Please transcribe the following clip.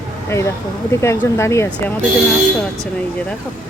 এই দেখো, ওদিকে একজন দাঁড়িয়ে আছে, আমাদের জন্য আসতে পারছে না। এই যে দেখো।